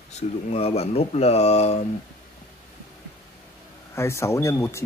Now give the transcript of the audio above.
Sử dụng bản lốp là 26 x 1.